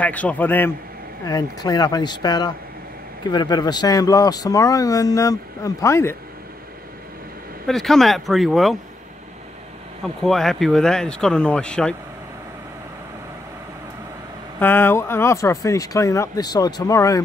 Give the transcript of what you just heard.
Off of them and clean up any spatter, give it a bit of a sandblast tomorrow and paint it. But it's come out pretty well. I'm quite happy with that. It's got a nice shape. And after I finish cleaning up this side tomorrow and